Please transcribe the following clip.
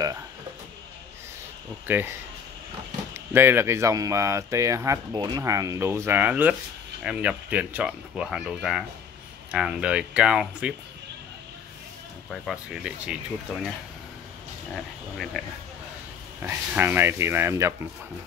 Ok. Đây là cái dòng TH4 hàng đấu giá lướt, em nhập tuyển chọn của hàng đấu giá, hàng đời cao VIP. Quay qua xí địa chỉ chút thôi nhé. Đây, liên hệ. Đây, hàng này thì là em nhập.